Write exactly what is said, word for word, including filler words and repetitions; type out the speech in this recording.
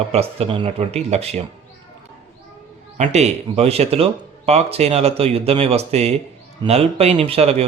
ప్రస్తుతం ఉన్నటువంటి లక్ష్యం. అంటే భవిష్యత్తులో పాక్, చైనాలతో యుద్ధమే వస్తే నలభై నిమిషాల వ్యవధిలో.